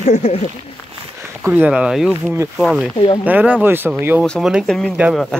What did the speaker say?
Cum era ăla? Eu vomit, Doamne. Dar eu n-am voie să mănânc, eu o să mănânc în mintea mea.